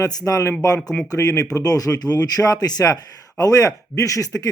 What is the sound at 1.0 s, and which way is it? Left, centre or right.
Speech, left.